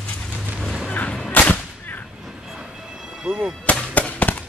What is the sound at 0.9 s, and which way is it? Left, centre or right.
Whip, left.